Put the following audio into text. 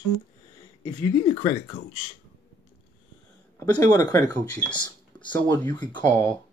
If you need a credit coach, I'm going to tell you what a credit coach is. Someone you can call.